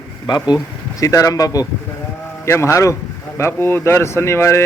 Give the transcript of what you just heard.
બાપુ સીતારામ બાપુ, કેમ હારું? બાપુ દર શનિવારે.